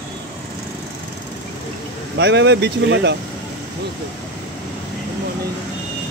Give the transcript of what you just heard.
भाई भाई भाई, बीच में मत आओ।